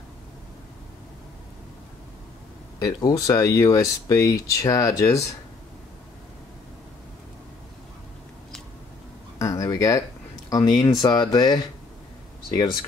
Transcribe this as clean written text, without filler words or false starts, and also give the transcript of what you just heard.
It also USB charges. Ah, there we go. On the inside there. So you got to